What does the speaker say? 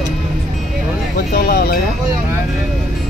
कति तल होला यहाँ?